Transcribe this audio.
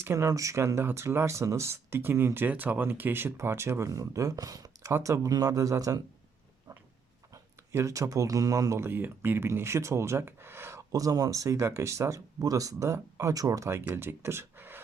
İkizkenar üçgende hatırlarsanız dikinince taban iki eşit parçaya bölünürdü. Hatta bunlar da zaten yarıçap olduğundan dolayı birbirine eşit olacak. O zaman sevgili arkadaşlar, burası da açıortay gelecektir.